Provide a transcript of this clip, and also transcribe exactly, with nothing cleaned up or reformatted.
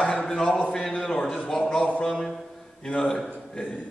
Had been all offended or just walked off from him. You know,